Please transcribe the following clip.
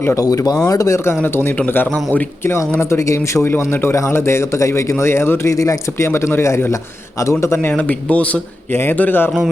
കേട്ടോ, ഒരുപാട് പേർക്ക് അങ്ങനെ തോന്നിയിട്ടുണ്ട്. കാരണം ഒരിക്കലും അങ്ങനത്തെ ഒരു ഗെയിം ഷോയിൽ വന്നിട്ട് ഒരാളെ ദേഹത്ത് കൈവയ്ക്കുന്നത് ഏതൊരു രീതിയിൽ അക്സെപ്റ്റ് ചെയ്യാൻ പറ്റുന്ന ഒരു കാര്യമല്ല. അതുകൊണ്ട് തന്നെയാണ് ബിഗ് ബോസ് ഏതൊരു കാരണവും.